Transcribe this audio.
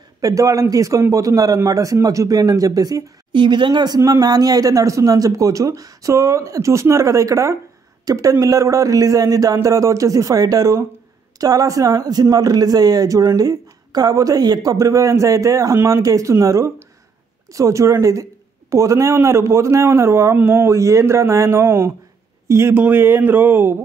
పెద్దవాళ్ళని తీసుకొని పోతున్నారు అనమాట, సినిమా చూపించండి అని చెప్పేసి. ఈ విధంగా సినిమా మానియా అయితే నడుస్తుందని చెప్పుకోవచ్చు. సో చూస్తున్నారు కదా, ఇక్కడ కెప్టెన్ మిల్లర్ కూడా రిలీజ్ అయింది. దాని తర్వాత వచ్చేసి ఫైటరు, చాలా సినిమాలు రిలీజ్ అయ్యాయి చూడండి. కాకపోతే ఎక్కువ ప్రిఫరెన్స్ అయితే హనుమాన్కే ఇస్తున్నారు. సో చూడండి, ఇది పోతూనే ఉన్నారు, పోతూనే ఉన్నారు. వామ్మో ఏంద్రా నాయనో ఈ మూవీ ఏంద్రో.